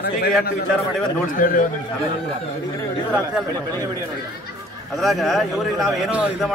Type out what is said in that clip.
ಎಷ್ಟು ವಿಚಾರ ಮಾಡಿವ ನೋಡಿ. ಅದ್ರಾಗ ಇವ್ರಿಗೆ ನಾವ್ ಏನೋ ಇದ.